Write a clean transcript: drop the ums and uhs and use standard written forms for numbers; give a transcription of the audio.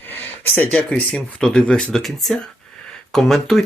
Все, дякую всім, хто дивився до кінця. Коментуйте.